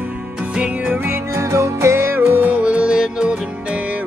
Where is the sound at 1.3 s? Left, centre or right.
Right.